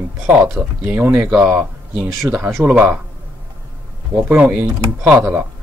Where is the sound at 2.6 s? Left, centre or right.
Centre.